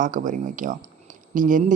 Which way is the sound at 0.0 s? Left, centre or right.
Right.